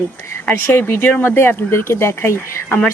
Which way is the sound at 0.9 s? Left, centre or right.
Left.